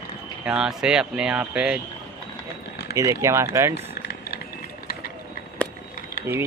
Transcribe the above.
यहाँ से अपने यहाँ पे। ये देखिए हमारे फ्रेंड्स, ये भी।